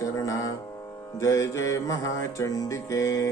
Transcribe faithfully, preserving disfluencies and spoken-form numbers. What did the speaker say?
चरणा, जय जय महाचंडिके.